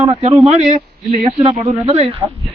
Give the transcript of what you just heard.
ತೆರವು ಮಾಡಿ ಇಲ್ಲಿ ಎಷ್ಟು ಜನ ಬಡವರು ಅಂದ್ರೆ.